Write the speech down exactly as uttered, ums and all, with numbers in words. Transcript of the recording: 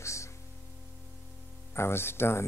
I was stunned.